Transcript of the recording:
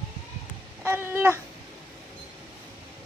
Allah.